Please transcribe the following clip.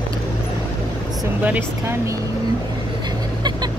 Somebody's coming.